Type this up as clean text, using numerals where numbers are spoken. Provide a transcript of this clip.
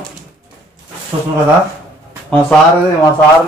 చూస్తున్నారు కదా, మా సార్.